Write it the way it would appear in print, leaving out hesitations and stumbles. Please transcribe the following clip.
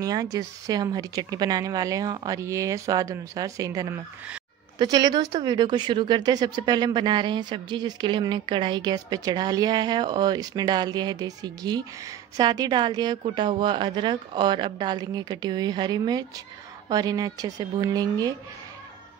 जिससे हम हरी चटनी बनाने वाले हैं, और ये है स्वाद अनुसार सेंधा नमक। तो चलिए दोस्तों वीडियो को शुरू करते हैं। सबसे पहले हम बना रहे हैं सब्जी, जिसके लिए हमने कढ़ाई गैस पे चढ़ा लिया है और इसमें डाल दिया है देसी घी, साथ ही डाल दिया है कुटा हुआ अदरक, और अब डाल देंगे कटी हुई हरी मिर्च और इन्हें अच्छे से भून लेंगे।